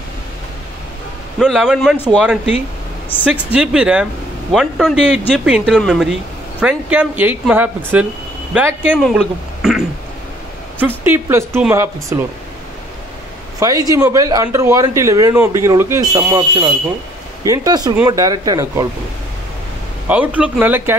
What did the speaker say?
இன்னும் 11 months warranty, 6 GB RAM, 128 GB internal memory, front cam 8 mega pixel, back cam உங்களுக்கு 50 plus 2 mega pixel வரும். 5G mobile under வாரண்டியில் வேணும் அப்படிங்கிறவங்களுக்கு செம்ம ஆப்ஷனாக இருக்கும். இன்ட்ரெஸ்ட் இருக்கும்போது டேரெக்டாக எனக்கு கால் பண்ணும். அவுட்லுக் நல்ல.